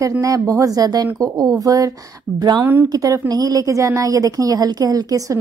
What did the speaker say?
करना है, बहुत ज़्यादा इनको ओवर ब्राउन की तरफ नहीं लेके जाना। ये देखें, ये हल्के हल्के।